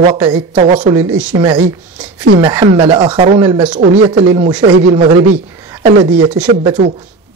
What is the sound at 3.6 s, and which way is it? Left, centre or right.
Speech, centre.